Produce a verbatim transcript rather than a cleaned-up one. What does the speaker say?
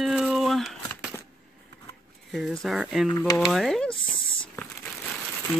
Here's our invoice.